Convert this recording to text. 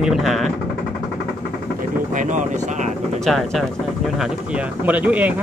มีปัญหา แต่ดูภายนอกเนี่ยสะอาดหมดเลย ใช่ใช่ใช่มีปัญหาชุดเกียร์หมดอายุเองครับ